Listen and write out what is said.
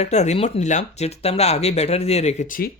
একটা রিমোট নিলাম, যেটাতে আমরা আগে ব্যাটারি দিয়ে রেখেছি।